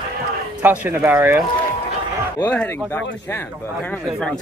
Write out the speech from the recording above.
Touching the barrier. We're heading back to camp, but apparently Frank